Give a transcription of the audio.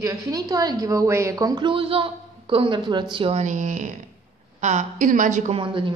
Video è finito, il giveaway è concluso. Congratulazioni a Il Magico Mondo di